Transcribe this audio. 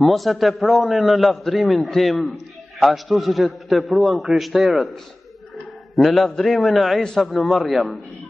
Mos e teproni në lavdrimin tim, ashtu siç e tepruan krishterët në lavdrimin e Isa ibn Maryam.